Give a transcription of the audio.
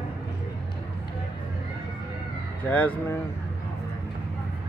Jasmine.